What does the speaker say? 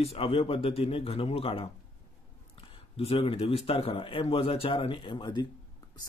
अवयव पद्धतीने घनमूळ काढा. दुसरं गणित आहे, विस्तार करा. एम वजा 4 आणि एम अधिक.